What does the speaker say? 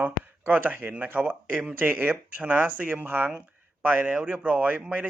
ก็จะเห็นนะครับว่า MJF ชนะ CM Punk ไปแล้วเรียบร้อยไม่ได้